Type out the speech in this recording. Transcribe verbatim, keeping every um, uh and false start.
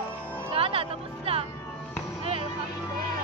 Wala na, tapos na. Ay,